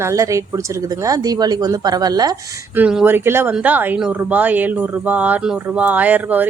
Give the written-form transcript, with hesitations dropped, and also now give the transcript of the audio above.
நல்ல ரேட் பிடிச்சிருக்குதுங்க. தீபாவளிக்கு வந்து பரவாயில்ல. ஒரு கிலோ வந்து 500 ரூபா, 700 ரூபா, 600 ரூபா, 1000 ரூபா வரைக்கும்.